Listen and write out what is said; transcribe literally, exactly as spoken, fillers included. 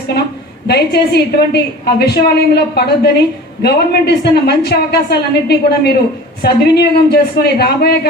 చేసుకున్నాం. దయచేసి ఇటువంటి ఆ విషవలయంలో పడొద్దని, గవర్నమెంట్ ఇస్తున్న మంచి అవకాశాలన్నింటినీ కూడా మీరు సద్వినియోగం చేసుకొని రాబోయే.